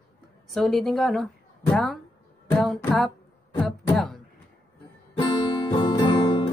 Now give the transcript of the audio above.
So ulitin ko, ano? Down, down, up, up, down.